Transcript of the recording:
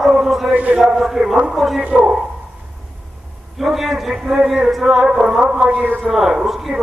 करो दूसरे के साथ, उसके मन को जीतो, क्योंकि जितने भी रचना है परमात्मा की रचना है, उसकी।